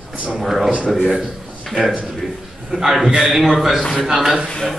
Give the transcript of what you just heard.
Somewhere else that he asked to be. All right, we got any more questions or comments?